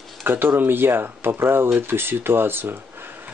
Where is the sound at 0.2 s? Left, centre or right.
Right.